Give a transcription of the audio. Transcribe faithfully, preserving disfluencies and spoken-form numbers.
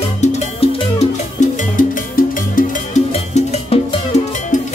(no speech)